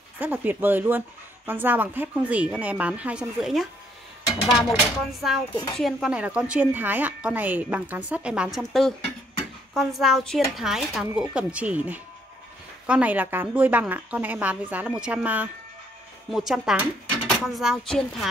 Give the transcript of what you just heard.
Rất là tuyệt vời luôn. Con dao bằng thép không gỉ, con này em bán 250 nhá. Và một cái con dao cũng chuyên, con này là con chuyên thái ạ. Con này bằng cán sắt em bán 140. Con dao chuyên thái cán gỗ cẩm chỉ này. Con này là cán đuôi bằng ạ. Con này em bán với giá là 180. Con dao chuyên thái.